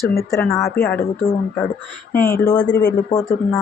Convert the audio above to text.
సుమిత్రను ఆపి అడుగుతూ ఉంటాడు. నేను ఇల్లు వదిలి వెళ్ళిపోతున్నా.